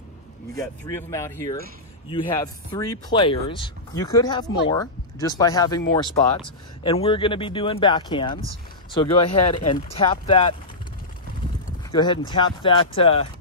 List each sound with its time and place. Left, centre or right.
0.6 s speech: centre
11.9 s speech: centre